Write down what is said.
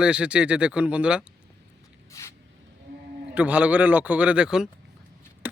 এসেছি। এই যে দেখুন বন্ধুরা, একটু ভালো করে লক্ষ্য করে দেখুন।